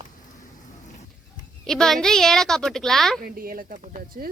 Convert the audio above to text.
இப்போ வந்து ஏலக்காய் போட்டுக்கலாம். 2 ஏலக்காய் போட்டாச்சு.